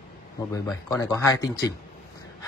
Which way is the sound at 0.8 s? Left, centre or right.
Centre.